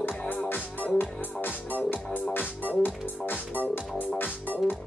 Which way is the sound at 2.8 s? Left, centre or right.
Left.